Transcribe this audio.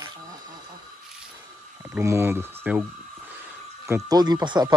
Vai pro mundo. Tem o canto todinho pra